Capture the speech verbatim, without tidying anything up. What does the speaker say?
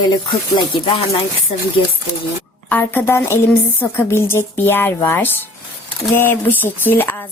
Böyle kukla gibi, hemen kısa bir göstereyim. Arkadan elimizi sokabilecek bir yer var. Ve bu şekil.